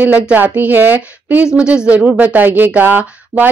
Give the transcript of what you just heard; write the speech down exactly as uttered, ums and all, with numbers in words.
लग जाती है, प्लीज मुझे जरूर बताइएगा।